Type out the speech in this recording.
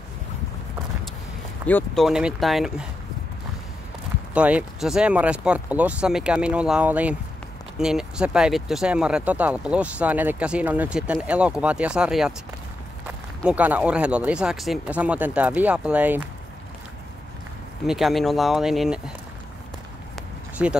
Juttuun, nimittäin toi se C More Sport Plussa, mikä minulla oli, niin se päivittyi C More Total Plussaan, eli siinä on nyt sitten elokuvat ja sarjat mukana urheilun lisäksi. Ja samoin tämä Viaplay, mikä minulla oli, niin siitä.